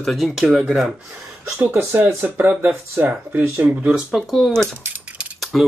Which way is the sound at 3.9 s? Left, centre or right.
Centre.